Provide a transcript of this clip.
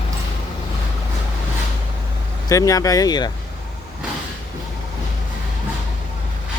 เต็มยามไปยังอีกล่ะ